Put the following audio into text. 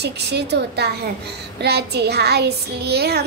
शिक्षित होता है। प्राची, हाँ, इसलिए हम।